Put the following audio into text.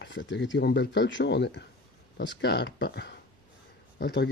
Aspetta che tira un bel calcione, la scarpa, l'altra.